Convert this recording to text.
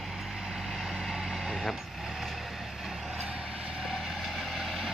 นี่ครับ